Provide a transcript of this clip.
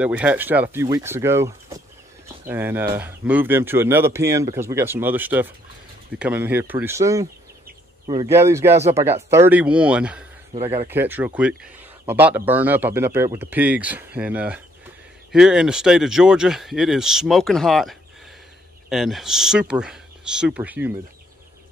That we hatched out a few weeks ago and moved them to another pen because we got some other stuff be coming in here pretty soon. We're gonna gather these guys up. I got 31 that I gotta catch real quick. I'm about to burn up. I've been up there with the pigs, and here in the state of Georgia, it is smoking hot and super, super humid.